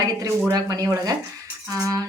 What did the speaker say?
ಆಗಿತ್ತು ರೀ ಊರಾಗ ಮನೆಯೊಳಗೆ.